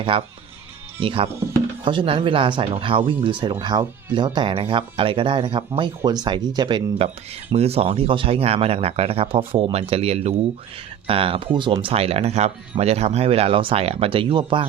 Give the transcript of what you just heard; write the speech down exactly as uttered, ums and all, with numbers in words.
ครับ นี่ครับ เพราะฉะนั้นเวลาใส่รองเท้าวิ่งหรือใส่รองเท้าแล้วแต่นะครับ อะไรก็ได้นะครับ ไม่ควรใส่ที่จะเป็นแบบมือสองที่เขาใช้งานมาหนักๆแล้วนะครับ เพราะโฟมมันจะเรียนรู้ ผู้สวมใส่แล้วนะครับ มันจะทำให้เวลาเราใส่อ่ะมันจะยวบบ้าง